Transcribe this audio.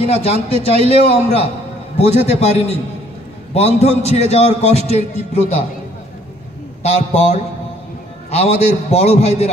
কিনা জানতে চাইলেও আমরা বোঝাতে পারিনি বন্ধন ছিঁড়ে যাওয়ার কষ্টের তীব্রতা। তারপর আমাদের বড় ভাইদের।